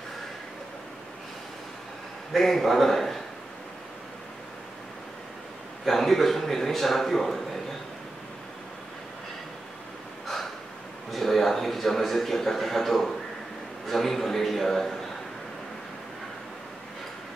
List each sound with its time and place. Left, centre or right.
2.3 s a man's voice: centre
5.9 s a man's voice: centre
11.1 s a man's voice: centre